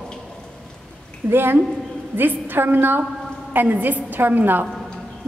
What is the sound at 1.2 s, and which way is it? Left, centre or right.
A woman's voice, right.